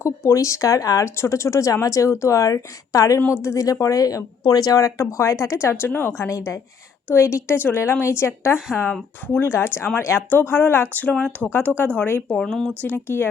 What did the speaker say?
খুব পরিষ্কার। আর ছোট ছোট জামা যেহেতু, আর তারের মধ্যে দিলে পরে পড়ে যাওয়ার একটা ভয় থাকে, যার জন্য ওখানেই দেয়। তো এই দিকটায় চলে এলাম। এই যে একটা ফুল গাছ, আমার এত ভালো লাগছিলো, মানে থোকা থোকা ধরে, এই পর্ণমোচী না কি।